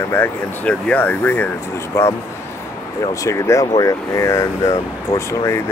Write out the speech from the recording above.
Back and said, yeah, I agree, and if there's a problem, I'll shake it down for you. And fortunately,